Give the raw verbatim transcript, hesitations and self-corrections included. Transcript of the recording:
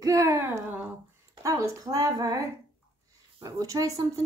Girl, that was clever. Right, we'll try something.